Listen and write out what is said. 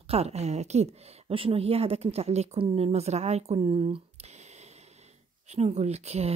بقر أكيد. وشنو هي هذاك نتاع اللي يكون المزرعة يكون شنو نقول لك.